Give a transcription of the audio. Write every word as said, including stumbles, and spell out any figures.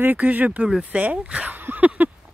Que je peux le faire.